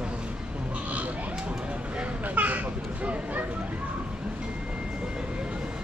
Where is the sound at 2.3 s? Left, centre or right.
Right.